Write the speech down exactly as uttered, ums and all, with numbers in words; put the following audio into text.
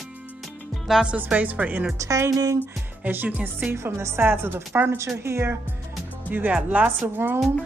Lots of space for entertaining. As you can see from the size of the furniture here, you got lots of room.